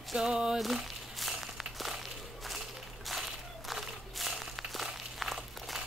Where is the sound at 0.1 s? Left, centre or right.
Centre.